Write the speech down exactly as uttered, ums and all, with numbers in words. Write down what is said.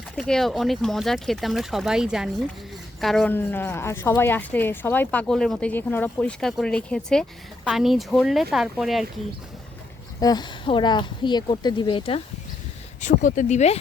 থেকে অনেক মজা খেতে, আমরা সবাই জানি, কারণ আর সবাই আসলে সবাই পাগলের মতো। যেখানে ওরা পরিষ্কার করে রেখেছে, পানি ঝরলে তারপরে আর কি ওরা ইয়ে করতে দিবে, এটা শুকোতে দিবে।